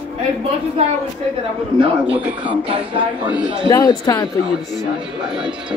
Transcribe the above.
As much as I always say that I would Now I work at Comcast as part of the team. Now it's time for you to see. AI highlights.